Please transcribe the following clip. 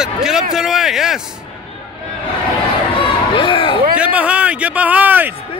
Get up to the way, yes. Yeah. Get behind, get behind.